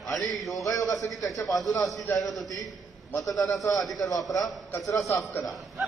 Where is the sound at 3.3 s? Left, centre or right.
Left.